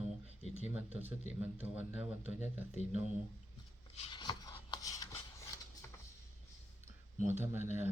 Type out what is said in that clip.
iddhimanto jutimanto vaṇṇavanto yasassino, modamānā